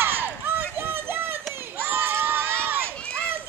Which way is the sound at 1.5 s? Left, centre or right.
Right.